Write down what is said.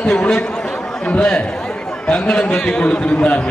உடைக்கின்ற கங்கணம் கட்டி கொடுத்திருந்தார்கள்.